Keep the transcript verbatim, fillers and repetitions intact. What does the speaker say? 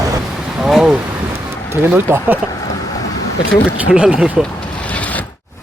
어우, 되게 넓다. 저런 게 졸라 넓어.